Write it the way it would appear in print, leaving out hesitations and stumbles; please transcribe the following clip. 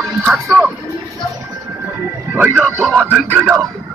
発動。ライダーパワー全開だ。